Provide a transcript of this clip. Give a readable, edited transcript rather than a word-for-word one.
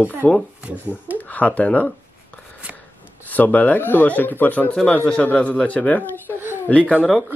Fu, Hatena. Sobelek, zobacz jaki płaczący, masz coś od razu dla ciebie. Lycanroc.